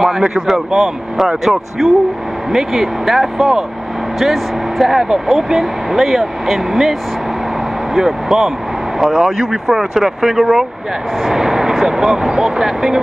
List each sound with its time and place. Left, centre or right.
0.2 s speech: centre
10.2 s speech: centre